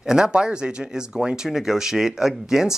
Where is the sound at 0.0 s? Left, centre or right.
Centre.